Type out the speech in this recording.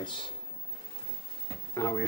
Now we